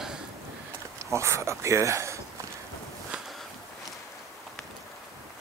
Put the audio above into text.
Off up here.